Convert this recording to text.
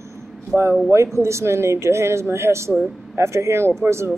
by a white policeman named Johannes Mahesler after hearing reports of a